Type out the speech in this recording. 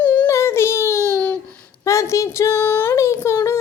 పతి చోడి.